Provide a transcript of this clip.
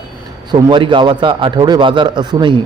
सोमवारी गावाचा आठवडे बाजार असूनही.